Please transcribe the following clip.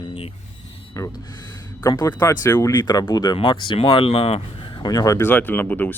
От. Комплектація у літра буде максимальна. У нього обов'язково буде.